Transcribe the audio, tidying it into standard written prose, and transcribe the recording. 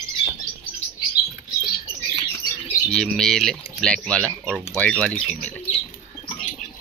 ये मेल है ब्लैक वाला और वाइट वाली फीमेल है।